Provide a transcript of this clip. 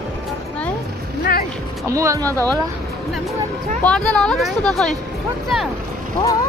मोबाइलमा त होला, पर्दैन होला त्यस्तो त खै। हो।